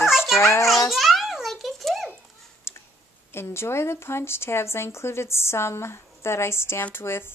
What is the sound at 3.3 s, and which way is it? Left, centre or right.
A woman's voice, left.